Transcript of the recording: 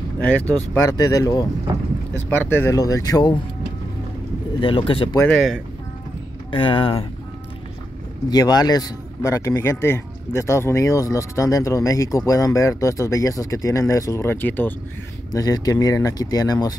Esto es parte de lo del show, de lo que se puede llevarles para que mi gente de Estados Unidos, los que están dentro de México, puedan ver todas estas bellezas que tienen de sus ranchitos. Así es que miren, aquí tenemos.